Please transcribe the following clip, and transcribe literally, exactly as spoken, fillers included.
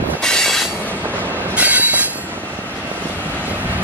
(no speech)